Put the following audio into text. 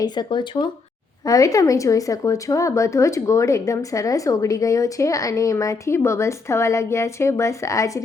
શકો છો. હવે તમે જોઈ શકો છો, આ બધો જ ગોળ એકદમ સરસ ઓગળી ગયો છે અને એમાંથી બબલ્સ થવા લાગ્યા છે. બસ આ જ.